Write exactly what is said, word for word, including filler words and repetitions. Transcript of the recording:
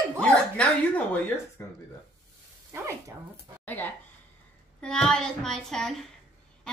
You're, now you know what yours is gonna be, though. No, I don't. Okay. So now it is my turn.